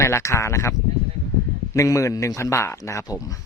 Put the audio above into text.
ในราคานะครับ 11,000 บาทนะครับผม